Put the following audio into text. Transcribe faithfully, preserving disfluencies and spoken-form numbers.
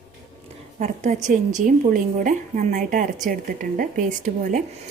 വറുത്ത് വെച്ച ഇഞ്ചിയും പുളിയും കൂടെ നന്നായിട്ട് അരച്ചെടുത്തിട്ടുണ്ട് പേസ്റ്റ് പോലെ.